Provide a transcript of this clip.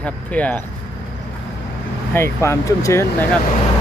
ครับเพื่อ ให้ความชุ่มชื้นนะครับ